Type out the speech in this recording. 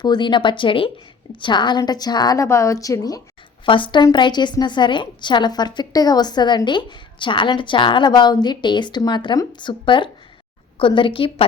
పుదీనా పచ్చడి చాలా అంటే చాలా బాగా వచ్చింది. First time try చేసినా సరే చాలా పర్ఫెక్ట్గా వస్తుందండి. చాలా అంటే చాలా బాగుంది, టేస్ట్ మాత్రం సూపర్. కొందరికి.